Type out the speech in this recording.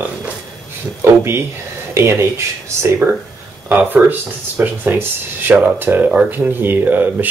OB ANH Saber. First, special thanks, shout out to Arkin. He